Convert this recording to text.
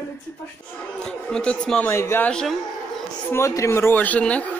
Мы тут с мамой вяжем, смотрим роженых.